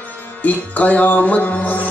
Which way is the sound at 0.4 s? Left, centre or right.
Left.